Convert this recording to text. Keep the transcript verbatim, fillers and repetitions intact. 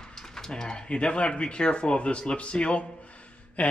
There. You definitely have to be careful of this lip seal.